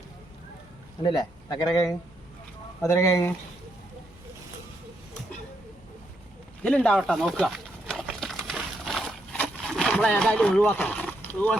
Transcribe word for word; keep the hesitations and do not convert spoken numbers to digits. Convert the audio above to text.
അല്ലല്ലേ? ചക്കര കിഴങ്ങ്, മധുര കിഴങ്ങ് ഇതിലുണ്ടാവട്ടെ, നോക്കുക. നമ്മളേതായാലും ഒഴിവാക്കണം. ഒഴിവാ.